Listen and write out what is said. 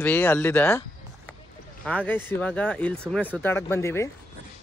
ಅಲ್ಲಿದೆ. ಗೈಸ್, ಇವಾಗ ಇಲ್ಲಿ ಸುಮ್ಮನೆ ಸುತ್ತಾಡಕ್ ಬಂದೀವಿ.